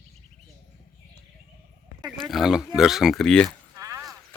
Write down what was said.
હાલો, દર્શન કરીએ.